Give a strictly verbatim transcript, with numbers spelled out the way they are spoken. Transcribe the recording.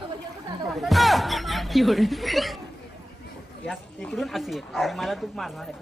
या इकडून अशी आहे आणि मला तू मारणार आहे.